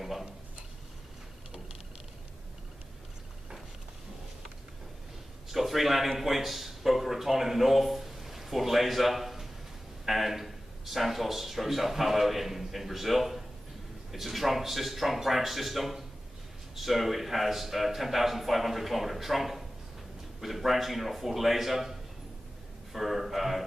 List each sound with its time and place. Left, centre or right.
5.5 s a man's voice: centre
22.9 s a man's voice: centre